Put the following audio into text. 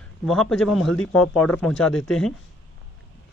वहाँ पर जब हम हल्दी पाउडर पहुँचा देते हैं।